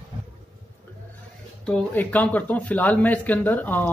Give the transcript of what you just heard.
तो एक काम करता हूँ, फिलहाल मैं इसके अंदर